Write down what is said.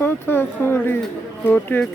কথা কলি ওটে।